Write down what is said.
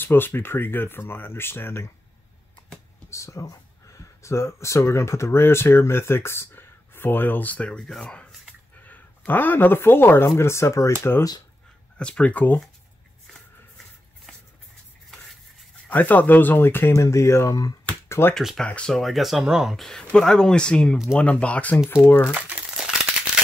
Supposed to be pretty good from my understanding. So we're going to put the rares here, mythics, foils. There we go. Ah, another full art. I'm going to separate those. That's pretty cool. I thought those only came in the collector's pack, so I guess I'm wrong. But I've only seen one unboxing for